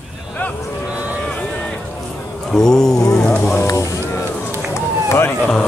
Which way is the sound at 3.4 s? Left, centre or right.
Left.